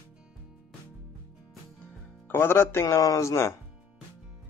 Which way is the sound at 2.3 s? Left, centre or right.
Left.